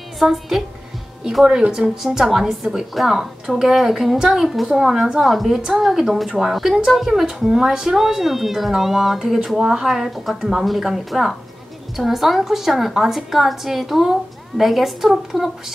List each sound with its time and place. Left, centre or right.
0.2 s speech: centre
1.4 s a woman's voice: centre
5.6 s a woman's voice: centre